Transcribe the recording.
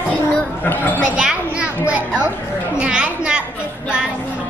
You know, but that's not what else. That's not just what I'm gonna.